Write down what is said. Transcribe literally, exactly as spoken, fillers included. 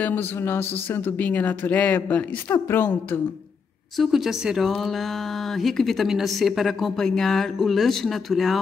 O nosso sandubinha natureba está pronto. Suco de acerola, rico em vitamina C para acompanhar o lanche natural.